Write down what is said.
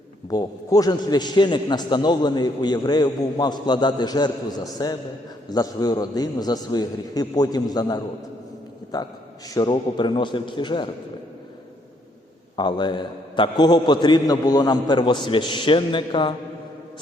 Бо кожен священик, настановлений у євреїв, був, мав складати жертву за себе, за свою родину, за свої гріхи, потім за народ. І так щороку приносив ці жертви. Але такого потрібно було нам первосвященника.